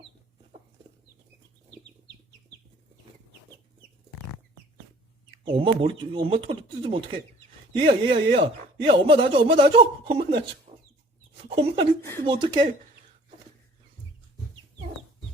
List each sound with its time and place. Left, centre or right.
5.5 s speech: right
10.7 s chicken: right
11.4 s speech: right